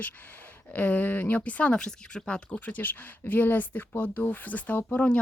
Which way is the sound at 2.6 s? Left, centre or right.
Left.